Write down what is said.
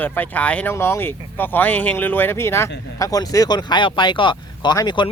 ดไฟฉายให้น้องๆอีก ก็ขอให้เฮงๆรวยๆนะพี่นะ ทั้งคนซื้อคนขายเอาไปก็ขอให้มีคน